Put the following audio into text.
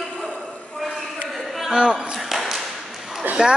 Well, that.